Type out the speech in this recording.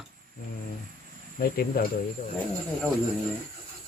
อืมไม่เต็มเท่าตัวนี้ตัว ไม่เราอยู่นี่